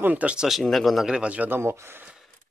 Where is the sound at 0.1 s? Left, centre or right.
Right.